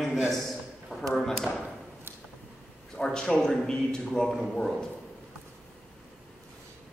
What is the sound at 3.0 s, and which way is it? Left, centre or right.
A man's voice, centre.